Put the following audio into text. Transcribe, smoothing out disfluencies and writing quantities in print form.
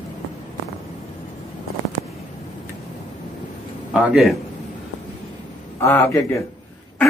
Okey. Okey, okey.